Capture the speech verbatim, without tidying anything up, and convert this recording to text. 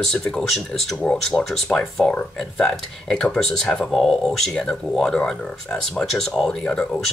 Pacific Ocean is the world's largest by far. In fact, it comprises half of all oceanic water on Earth, as much as all the other oceans.